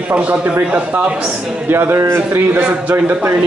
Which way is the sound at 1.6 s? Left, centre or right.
Right.